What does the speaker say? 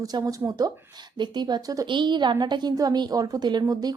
চামচ মতো, দেখতেই পাচ্ছ। তো এই রান্নাটা কিন্তু আমি অল্প তেলের মধ্যেই।